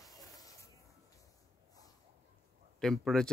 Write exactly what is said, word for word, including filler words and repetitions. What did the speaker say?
Temperature.